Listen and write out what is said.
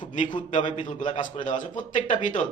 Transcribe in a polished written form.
খুব নিখুঁতভাবে পিতলগুলো কাজ করে দেওয়া আছে। প্রত্যেকটা পিতল।